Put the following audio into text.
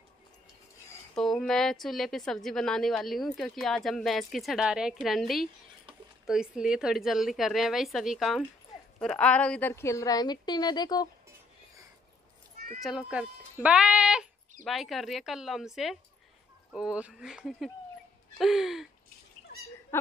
तो मैं चूल्हे पे सब्जी बनाने वाली हूँ, क्योंकि आज हम भैंस की चढ़ा रहे हैं खिरंडी, तो इसलिए थोड़ी जल्दी कर रहे हैं भाई सभी काम। और आरव इधर खेल रहा है मिट्टी में, देखो। तो चलो कर बाय बाय कर रही है कल हमसे। और।